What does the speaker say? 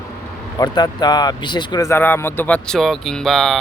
অর্থাৎ বিশেষ করে যারা মধ্যপ্রাচ্য কিংবা